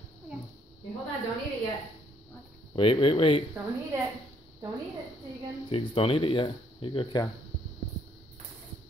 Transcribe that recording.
Okay. Okay, hold on, don't eat it yet. Wait, wait, wait. Don't eat it. Don't eat it, Tegan. Teags, don't eat it yet. Here you go, Cal.